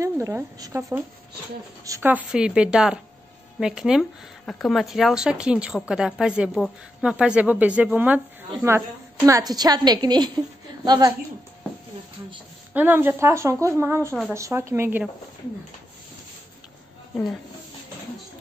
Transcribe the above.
Дора шкафо? Шкафи бедар мекунем. Ака материалша ки интихоб карда? Апай Зебо. Ма апай Зебо безеб омад. Ма отвечать мекунӣ. Лава. Ина амҷа ташон коз, ма ҳамашона дар шваки мегирам. Ина.